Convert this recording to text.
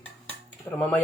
Pero mamaya.